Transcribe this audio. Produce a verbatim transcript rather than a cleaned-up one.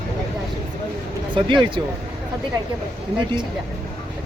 എല്ലാവിധ ആശംസകളും. സദ്യ കഴിച്ചോ? സദ്യ കഴിക്കാൻ പറ്റി. എന്ത് പറ്റി? കഴിച്ചില്ല.